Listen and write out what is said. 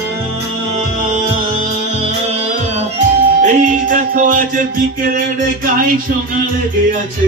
এই দেখো আজ বিকেলের গায়ে সোনা লেগে আছে।